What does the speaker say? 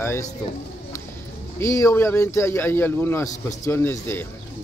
Esto. Y obviamente hay algunas cuestiones de